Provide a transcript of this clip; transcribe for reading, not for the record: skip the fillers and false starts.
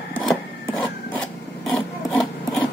(no speech)